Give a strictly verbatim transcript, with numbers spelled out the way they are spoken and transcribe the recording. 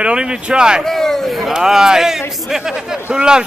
Don't even try. All right. Who loves